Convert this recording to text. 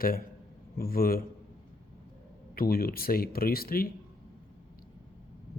В тую цей пристрій.